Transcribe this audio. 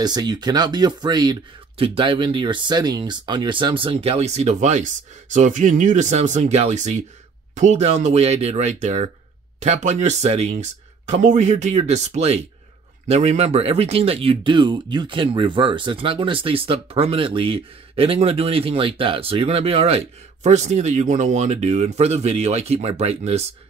I say you cannot be afraid to dive into your settings on your Samsung Galaxy device. So if you're new to Samsung Galaxy, pull down the way I did right there, tap on your settings, come over here to your display. Now remember, everything that you do, you can reverse. It's not going to stay stuck permanently. It ain't going to do anything like that. So you're going to be all right. First thing that you're going to want to do, and for the video, I keep my brightness